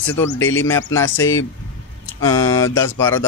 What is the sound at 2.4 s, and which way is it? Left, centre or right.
Speech, centre.